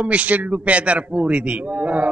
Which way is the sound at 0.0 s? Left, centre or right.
Right.